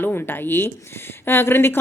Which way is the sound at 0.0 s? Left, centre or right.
Left.